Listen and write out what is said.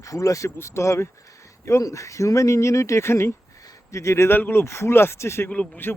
ভুল আসে বুঝতে হবে। এবং হিউম্যান ইনজেনুইটি এখানেই যে যে রেজাল্টগুলো ভুল আসছে সেগুলো বুঝে।